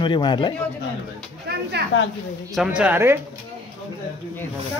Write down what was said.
रे उहाँहरूलाई चम्चा अरे।